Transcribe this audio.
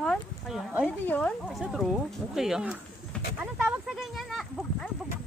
Ayan. Pwede yun? Is that true? Okay ah. Anong tawag sa ganyan na?